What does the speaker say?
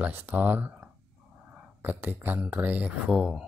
Play Store, ketikkan Revo.